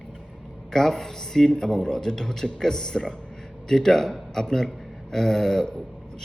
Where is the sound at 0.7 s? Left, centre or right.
Centre.